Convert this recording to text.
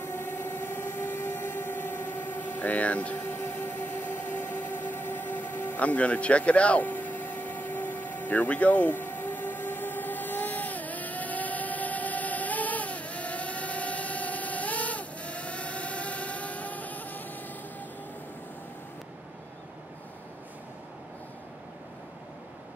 And I'm going to check it out. Here we go.